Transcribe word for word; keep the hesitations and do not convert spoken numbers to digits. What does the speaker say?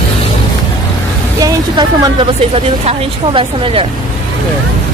E a gente vai filmando pra vocês ali no carro, a gente conversa melhor. É.